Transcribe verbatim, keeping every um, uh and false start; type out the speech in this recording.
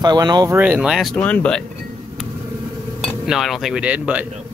I went over it in last one, but no, I don't think we did, but No.